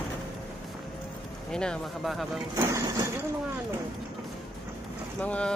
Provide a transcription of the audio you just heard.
Ayun na, mahaba-habang siguro mga ano, mga